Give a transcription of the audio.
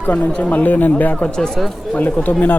ఇక్కడ నుంచి మళ్ళీ నేను బ్యాక్ వచ్చేస్తే మళ్ళీ కుతుబ్ మినార్.